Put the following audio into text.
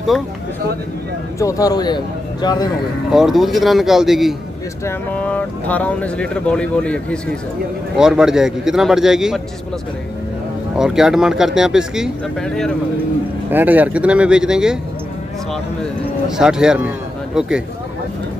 तो इसको चौथा रोज है, 4 दिन हो गए। और दूध कितना निकाल देगी? इस टाइम 18-19 लीटर बोली बोली है, खीस खीस है। और बढ़ जाएगी, कितना बढ़ जाएगी? 25 प्लस करेगी। और क्या डिमांड करते हैं आप इसकी? 65,000 में। 65,000। कितने में बेच देंगे? 60 में दे देंगे। 60,000 में। ओके।